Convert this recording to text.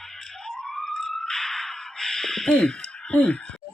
Hey, hey.